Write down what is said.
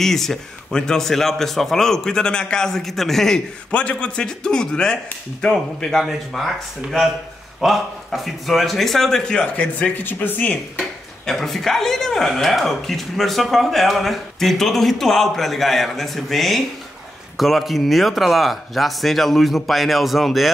Ou então, sei lá, o pessoal fala, ô, cuida da minha casa aqui também. Pode acontecer de tudo, né? Então, vamos pegar a Mad Max, tá ligado? Ó, a fita isolante nem saiu daqui, ó. Quer dizer que, tipo assim, é pra ficar ali, né, mano? É o kit primeiro socorro dela, né? Tem todo um ritual pra ligar ela, né? Você vem, coloca em neutra lá, já acende a luz no painelzão dela.